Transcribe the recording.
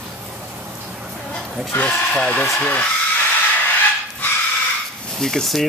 Actually, let's try this here. You can see